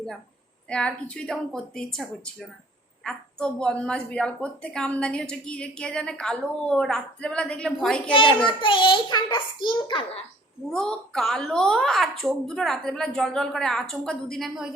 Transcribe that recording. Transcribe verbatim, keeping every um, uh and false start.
আর কিছুই তখন করতে ইচ্ছা করছিল না। এত বদমাস বিড়াল কোত্থেকে আমদানি হচ্ছে কি কে জানে, কালো, রাত্রেবেলা দেখলে ভয় কে যাবে। মতো এইখানটা স্কিন কালার, পুরো কালো, আর চোখ দুটো রাত্রেবেলা জল জল করে। আচমকা দুদিন আমি ওই।